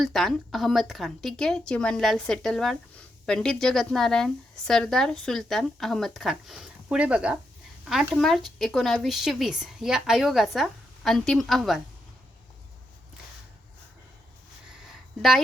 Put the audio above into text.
सुलतान अहमद खान. ठीक आहे, चिमनलाल सेटलवाड, पंडित जगतनारायण, सरदार सुलतान अहमद खान. पुढे बघा, 8 मार्च 1920 या आयोगाचा अंतिम अहवाल.